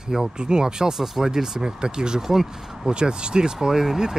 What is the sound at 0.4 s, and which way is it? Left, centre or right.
Speech, centre.